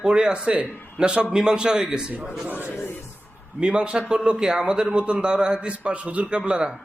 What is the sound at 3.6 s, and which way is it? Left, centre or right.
A man's voice, centre.